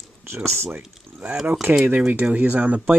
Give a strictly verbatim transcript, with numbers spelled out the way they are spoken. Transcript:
Just like that. Okay, there we go. He's on the bike.